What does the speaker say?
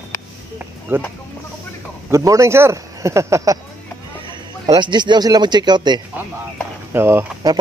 Good morning, sir. Alas 10 daw sila mag-check out eh. Oo.